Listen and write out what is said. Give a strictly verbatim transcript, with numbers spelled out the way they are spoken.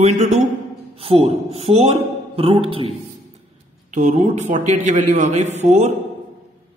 Two into two four, four root three, तो root forty eight की value आ गई four.